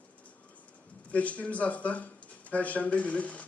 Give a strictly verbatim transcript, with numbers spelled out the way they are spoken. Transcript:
Geçtiğimiz hafta Perşembe günü.